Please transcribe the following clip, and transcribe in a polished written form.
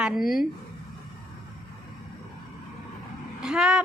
น ถ้า